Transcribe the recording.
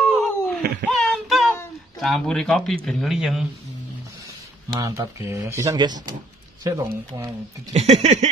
Mantap. Campuri kopi ben ngliyeng. Mantap, guys. Pisan, guys. Sik dong.